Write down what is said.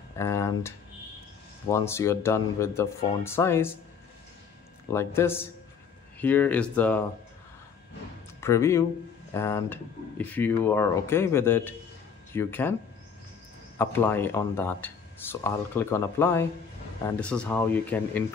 And once you are done with the font size like this, here is the preview, and if you are okay with it, you can apply on that. So I'll click on apply, and this is how you can